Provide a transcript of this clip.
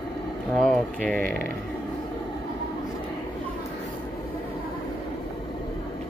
Oke.